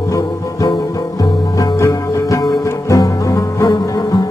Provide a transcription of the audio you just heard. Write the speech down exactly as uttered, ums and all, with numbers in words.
(no speech)